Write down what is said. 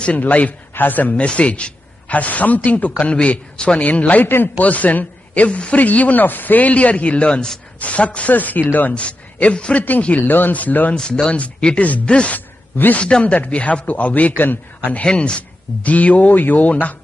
In life has a message, has something to convey. So an enlightened person, even a failure he learns, success he learns, everything he learns, learns, learns. It is this wisdom that we have to awaken, and hence, Dhiyo Yo Nah.